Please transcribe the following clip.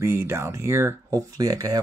Be down here. Hopefully I can have